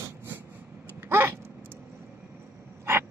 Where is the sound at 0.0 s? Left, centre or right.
Right.